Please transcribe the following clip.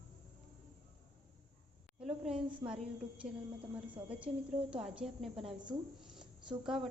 Hello friends, મારી YouTube ચેનલમાં તમારું સ્વાગત છે મિત્રો. તો આજે આપણે બનાવીશું સૂકા.